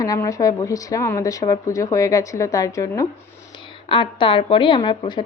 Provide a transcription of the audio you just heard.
আমরা সবাই বসেছিলাম, আমাদের সবার পুজো হয়ে গেছিলো তার জন্য। আর তারপরেই আমরা প্রসাদ।